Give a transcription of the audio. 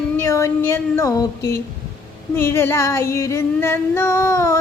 അന്യോന്യം നോക്കി നിഴലായിരുന്നെന്നോ.